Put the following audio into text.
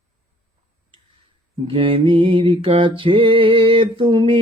জ্ঞানীর কাছে তুমি।